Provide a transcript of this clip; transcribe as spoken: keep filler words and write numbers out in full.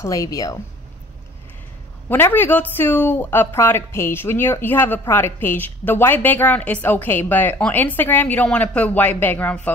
Klaviyo. Whenever you go to a product page, when you you have a product page, the white background is okay, but on Instagram, you don't want to put white background photos.